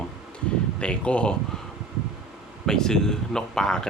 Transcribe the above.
แต่ก็ ไปซื้อนกปลากัน